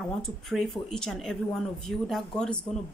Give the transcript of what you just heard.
I want to pray for each and every one of you that God is going to